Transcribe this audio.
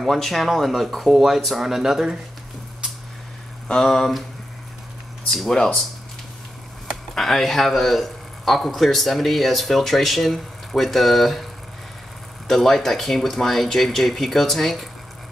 One channel and the cool whites are on another. Let's see what else. I have a AquaClear 70 as filtration with the light that came with my JBJ Pico tank.